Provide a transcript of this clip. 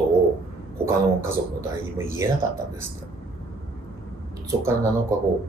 を他の家族の誰にも言えなかったんですって。そこから7日後。